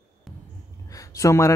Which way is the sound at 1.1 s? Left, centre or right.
Left.